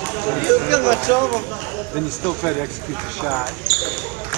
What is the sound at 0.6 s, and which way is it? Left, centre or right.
Speech, right.